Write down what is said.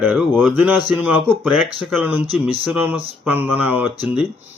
వదిన సినిమాకు ప్రేక్షకుల నుంచి మిశ్రమ స్పందన వచ్చింది.